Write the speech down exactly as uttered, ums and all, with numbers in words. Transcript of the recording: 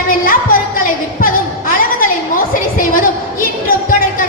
தரமில்லா பொருட்களை விற்பதும் அளவுகளை மோசடி செய்வதும் இன்றும் தொடர்கிறது.